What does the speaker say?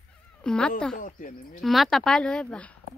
Mata. Todo tiene, mira. Mata palo, Eva.